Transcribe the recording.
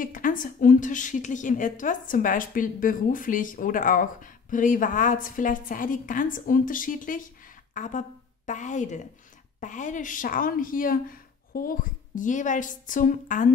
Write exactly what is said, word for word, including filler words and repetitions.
Ganz unterschiedlich in etwas, zum Beispiel beruflich oder auch privat. Vielleicht seid ihr ganz unterschiedlich, aber beide, beide schauen hier hoch jeweils zum anderen.